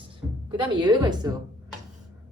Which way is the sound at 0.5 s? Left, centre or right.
Centre.